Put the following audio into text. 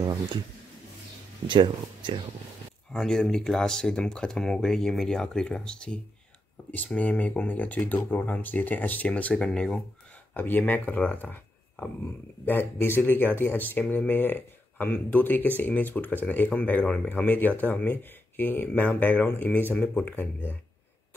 राम की जय हो, जय हो। हाँ जी, तो मेरी क्लास से एकदम ख़त्म हो गई। ये मेरी आखिरी क्लास थी। इसमें मेरे को मेरे एक्चुअली दो प्रोग्राम्स दिए थे HTML से करने को। अब ये मैं कर रहा था। अब बेसिकली क्या थी, HTML में हम दो तरीके से इमेज पुट कर सकते हैं। एक हम बैकग्राउंड में हमें दिया था हमें कि मैं बैकग्राउंड इमेज हमें पुट करनी है।